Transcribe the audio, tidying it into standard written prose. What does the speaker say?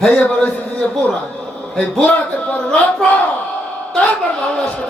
এই এবার হয়েছে যে বোরাক, এই বোরাকের পর রব, তারপর আল্লাহর সাথে।